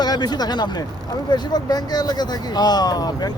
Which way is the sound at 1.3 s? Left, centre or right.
Left.